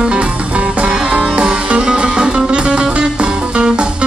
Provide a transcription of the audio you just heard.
(no speech)